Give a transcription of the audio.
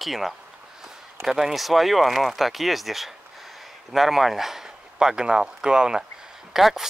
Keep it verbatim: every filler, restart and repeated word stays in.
Кино. Когда не свое, оно так ездишь. Нормально. Погнал. Главное, как в